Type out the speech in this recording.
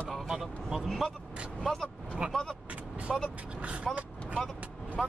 Mother, mother, mother, mother, mother, mother, mother, mother.